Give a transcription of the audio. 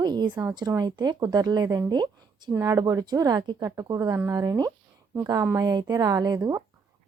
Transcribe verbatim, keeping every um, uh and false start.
ఈ సంవత్సరం అయితే కుదరలేదండి. చిన్న ఆడపడుచు రాఖీ కట్టకూడదు అన్నారని ఇంకా అమ్మాయి అయితే రాలేదు.